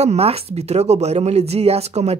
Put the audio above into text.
Mask भित्रको भएर मैले जी यास कमा।